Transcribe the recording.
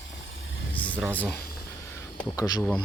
Зразу покажу вам.